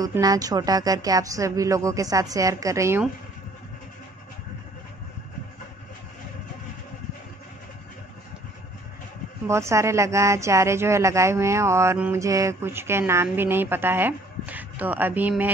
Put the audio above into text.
उतना छोटा करके आप सभी लोगों के साथ शेयर कर रही हूँ। बहुत सारे चारे जो है लगाए हुए हैं और मुझे कुछ के नाम भी नहीं पता है। तो अभी मैं